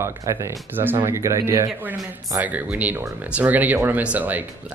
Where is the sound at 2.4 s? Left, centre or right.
Centre.